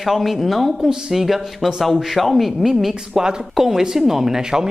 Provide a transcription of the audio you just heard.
Xiaomi não consiga lançar o Xiaomi Mi Mix 4 com esse nome, né? Xiaomi